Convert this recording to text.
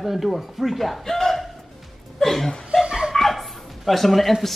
The door, freak out. All right, so I'm going to emphasize.